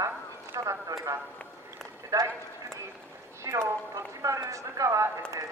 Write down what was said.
3人となっております。第1組、白栃丸向川 SS。